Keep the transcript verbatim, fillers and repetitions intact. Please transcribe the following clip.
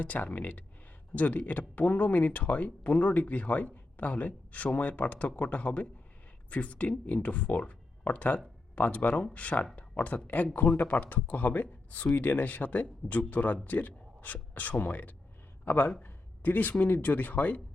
চার মিনিট। যদি এটা পনেরো মিনিট হয়, পনেরো ডিগ্রি হয়, তাহলে সময়ের পার্থক্যটা হবে fifteen into four, অর্থাৎ পাঁচ বারো ষাট, অর্থাৎ এক ঘন্টা পার্থক্য হবে সুইডেনের সাথে যুক্তরাজ্যের সময়ের। আবার তিরিশ মিনিট যদি হয়।